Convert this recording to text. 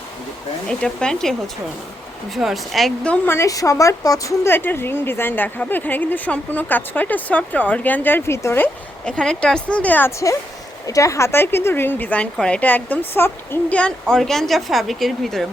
এটা প্যান্ট, এ হচ্ছে ওড়না। ভিউয়ার্স, একদম মানে সবার পছন্দ একটা রিং ডিজাইন দেখাবো। এখানে কিন্তু সম্পূর্ণ কাজ করা, এটা সফট অর্গ্যানজার ভিতরে, এখানে টার্সেল দেওয়া আছে, এটা হাতায় কিন্তু রিং ডিজাইন করা। এটা একদম soft Indian organza ফ্যাব্রিকের ভিতরে।